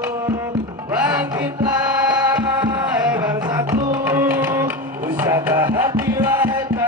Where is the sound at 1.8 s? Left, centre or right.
Centre.